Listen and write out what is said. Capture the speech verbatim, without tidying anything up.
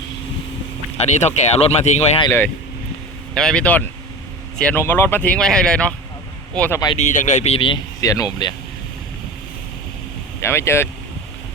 อันนี้เท่าแก่เอารถมาทิ้งไว้ให้เลย ใช่ไหมพี่ต้น เสียหนุ่มเอารถมาทิ้งไว้ให้เลยเนาะโอ้ทำไมดีจังเลยปีนี้ เสียหนุ่มเนี่ย ยังไม่เจอ